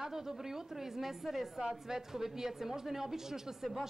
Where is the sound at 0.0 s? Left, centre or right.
Centre.